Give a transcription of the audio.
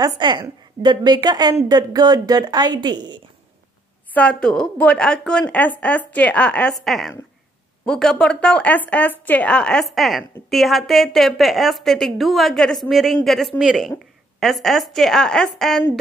Sn.bkn.go.id. 1. Buat akun SSCASN. Buka portal SSCASN di https://sscasn.